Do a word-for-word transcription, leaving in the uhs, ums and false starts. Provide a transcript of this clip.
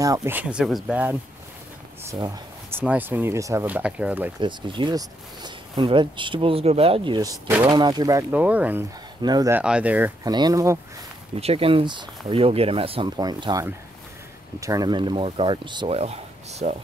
Out because it was bad. So it's nice when you just have a backyard like this, because you just, when vegetables go bad, you just throw them out your back door and know that either an animal, your chickens, or you'll get them at some point in time and turn them into more garden soil. So.